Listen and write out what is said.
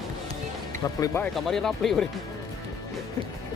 Rapli bae kamari Rapli.